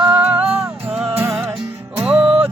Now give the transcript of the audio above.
ও।